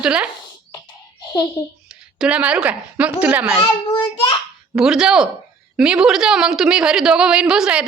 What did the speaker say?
तुला तुला मारू का मग? तुला मार. भूर जाऊ मी, भूर जाऊ. मग तुम्ही घरी दोघं बहीण बस राहता.